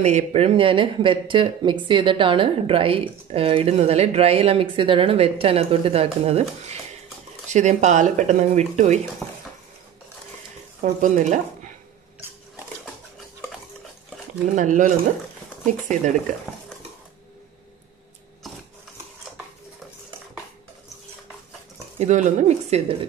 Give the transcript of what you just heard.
എപ്പോഴും ഞാൻ wet mix ചെയ്തിട്ടാണ് ഡ്രൈ ഇടുന്നത്, അല്ലെ ഡ്രൈ എല്ലാം മിക്സ് ചെയ്തിട്ടാണ് വെറ്റ് അതിനകത്തോട്ട് ഇതാക്കുന്നത്. പക്ഷേ ഇതേ പാല് പെട്ടെന്ന് അങ്ങ് വിട്ടുപോയി, കുഴപ്പമൊന്നുമില്ല. നമ്മൾ നല്ലപോലെ ഒന്ന് മിക്സ് ചെയ്തെടുക്കുക. ഇതുപോലെ ഒന്ന് മിക്സ് ചെയ്തെടുക്കുക.